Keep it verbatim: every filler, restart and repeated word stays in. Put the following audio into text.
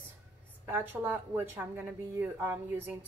Spatula, which I'm gonna be um, using.